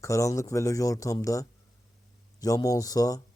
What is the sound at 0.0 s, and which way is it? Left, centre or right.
Speech, centre.